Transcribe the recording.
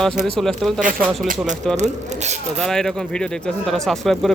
সরাসরি চলে আসতে পারেন, তারা সরাসরি চলে আসতে পারবেন। তো যারা এরকম ভিডিও দেখতে পাচ্ছেন তারা সাবস্ক্রাইব করে।